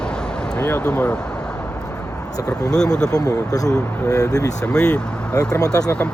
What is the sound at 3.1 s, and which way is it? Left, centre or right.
Speech, left.